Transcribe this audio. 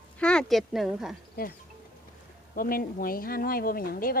571ค่ะ บ่แม่นหวยห้าน้อยบ่แม่นหยังเด้